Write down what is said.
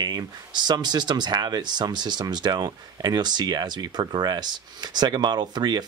Some systems have it, some systems don't, and you'll see as we progress. Second Model 3.